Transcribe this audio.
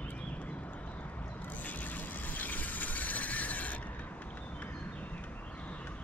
(no speech)